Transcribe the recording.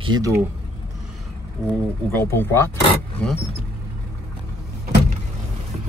Aqui do o Galpão 4, né?